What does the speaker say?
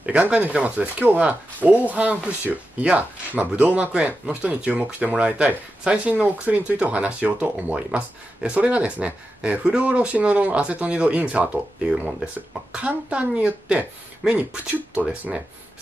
眼科医の平松です。今日は黄斑浮腫や、ブドウ膜炎の人に注目してもらいたい最新のお薬についてお話ししようと思います。それがですね、フルオロシノロンアセトニド insert っていうものです。簡単に言って目にプチュッとですね、